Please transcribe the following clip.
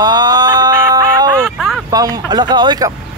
Wow! Pang, ala ka, oy, ka,